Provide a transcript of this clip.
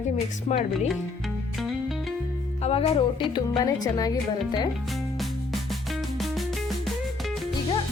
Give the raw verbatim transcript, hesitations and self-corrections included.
Mix ಮಾಡಿಬಿಡಿ. ಆವಾಗ ರೋಟಿ ತುಂಬಾ ಚೆನ್ನಾಗಿ ಬರುತ್ತೆ. ಈಗ.